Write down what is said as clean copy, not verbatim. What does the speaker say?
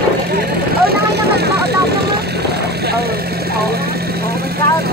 អឺហ្នឹងហើយហ្នឹងហើយបោកដល់ហ្នឹងអឺអូមិនកើត។